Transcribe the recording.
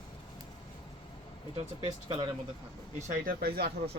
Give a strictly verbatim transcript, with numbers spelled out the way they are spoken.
এটা হচ্ছে পেস্ট কালারের মধ্যে থাকবে। এই শাড়িটার প্রাইস আঠারোশো।